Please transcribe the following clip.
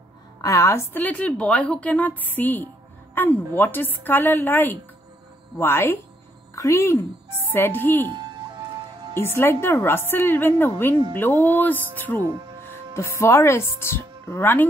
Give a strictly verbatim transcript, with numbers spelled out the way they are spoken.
I asked the little boy who cannot see, and what is color like? Why, green, said he, is like the rustle when the wind blows through the forest running.